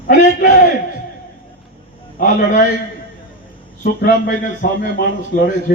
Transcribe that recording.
અને એટલે જ આ લડાઈ સુખરામભાઈને સામે માણસ લડે છે.